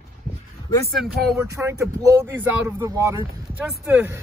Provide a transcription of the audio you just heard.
Listen, Paul, we're trying to blow these out of the water just to